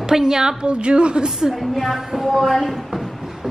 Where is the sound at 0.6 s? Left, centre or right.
Right.